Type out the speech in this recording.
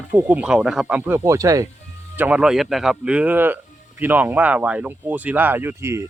ผู้คุ้มเขานะครับอำเภอโพธิ์ชัยจังหวัดร้อยเอ็ดนะครับ หรือพี่น้องมาไหว้หลวงปู่ศิลาอยู่ที่